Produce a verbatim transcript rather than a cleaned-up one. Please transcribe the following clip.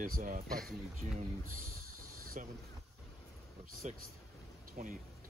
Is uh, approximately June seventh or sixth, twenty.